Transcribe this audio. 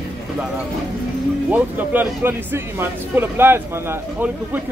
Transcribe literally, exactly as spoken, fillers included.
Like, um, woe to the bloody, bloody city, man. It's full of lies, man. Like, only the wicked.